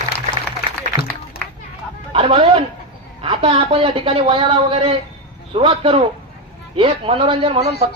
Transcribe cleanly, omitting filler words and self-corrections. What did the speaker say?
आणि म्हणून आता आपण या ठिकाणी वयाला वगैरे सुरुवात करू. एक मनोरंजन म्हणून फक्त.